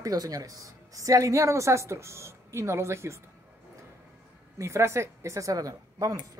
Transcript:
Rápido, señores. Se alinearon los astros y no los de Houston. Mi frase, esa es la nueva. Vámonos.